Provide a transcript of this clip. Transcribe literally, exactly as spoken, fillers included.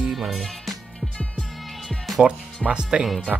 Mana nih? Ford Mustang.